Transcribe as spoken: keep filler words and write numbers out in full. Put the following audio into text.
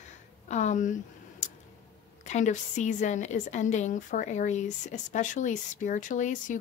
um, kind of season is ending for Aries, especially spiritually. So you